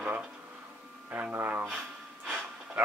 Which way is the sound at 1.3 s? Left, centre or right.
Right.